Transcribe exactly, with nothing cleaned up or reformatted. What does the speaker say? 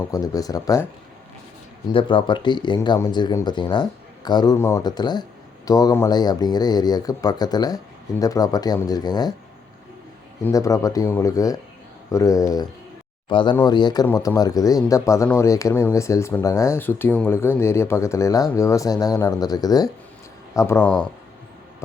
உட்காந்து பேசுகிறப்ப. இந்த ப்ராப்பர்ட்டி எங்கே அமைஞ்சிருக்குன்னு பார்த்தீங்கன்னா, கரூர் மாவட்டத்தில் தோகமலை அப்படிங்கிற ஏரியாவுக்கு பக்கத்தில் இந்த ப்ராப்பர்ட்டி அமைஞ்சிருக்குங்க. இந்த ப்ராப்பர்ட்டி உங்களுக்கு ஒரு பதினோரு ஏக்கர் மொத்தமாக இருக்குது. இந்த பதினோரு ஏக்கருமே இவங்க சேல்ஸ் பண்ணுறாங்க. சுற்றி உங்களுக்கு இந்த ஏரியா பக்கத்துல எல்லாம் விவசாயம் தாங்க நடந்துகிட்ருக்குது. அப்புறம்.